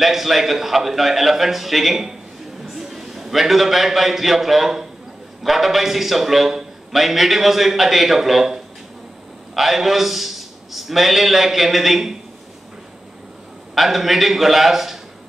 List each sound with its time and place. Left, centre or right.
0.0 s a man's voice: centre
9.6 s a man's voice: centre
13.7 s a man's voice: centre